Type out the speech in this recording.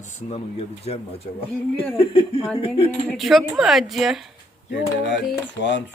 Acısından uyuyabileceğim mi acaba? Bilmiyorum. Annem de öyle dedi. Çok mu acı? Elleri Yo, değil. Soğan.